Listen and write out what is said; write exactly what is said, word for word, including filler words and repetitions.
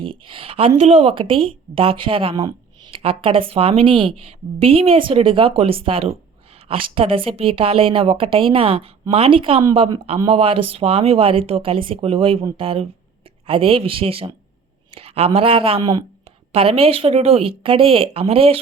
అందులో ఒకటి ద్రాక్షారామం. అక్కడ స్వామిని భీమేశ్వరుడిగా కొలుస్తారు. అష్టదశ పీఠాలైన ఒకటైన మాణికాంబ అమ్మవారు స్వామివారితో కలిసి కొలువై ఉంటారు. అదే విశేషం. అమరారామం పరమేశ్వరుడు ఇక్కడే అమరేశ్వరుడు.